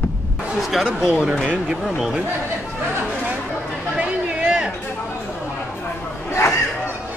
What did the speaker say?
She's got a bowl in her hand. Give her a moment. 美女。